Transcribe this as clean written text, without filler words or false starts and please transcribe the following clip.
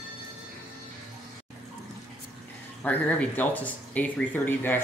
Right here I have a Delta A330-